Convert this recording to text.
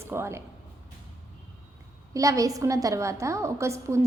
వేసుకోవాలి. ఇలా వేసుకున్న తర్వాత ఒక స్పూన్.